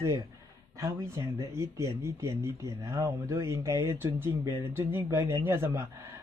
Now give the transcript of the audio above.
是，他会讲的一点一点一点，然后我们都应该要尊敬别人，尊敬别人要什么？